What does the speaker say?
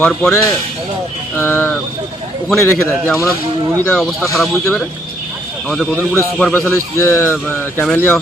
হওয়ার পরে ওখানে রেখে দেয় যে আমরা রুগীটার অবস্থা খারাপ বুঝতে পেরে আমাদের কোতুলপুরের সুপার স্পেশালিস্ট যে ক্যামেলিয়া।